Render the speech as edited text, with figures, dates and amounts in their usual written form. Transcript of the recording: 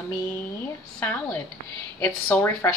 Yummy salad. It's so refreshing.